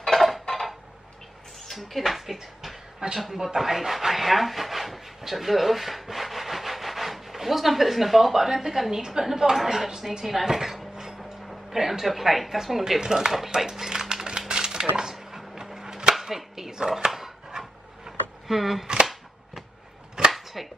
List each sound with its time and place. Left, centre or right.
0.0 s dishes: centre
1.7 s speech: centre
13.0 s speech: centre
13.7 s typing: centre
14.5 s a sound: centre
16.2 s chopping: centre
18.6 s speech: centre
20.2 s chopping: centre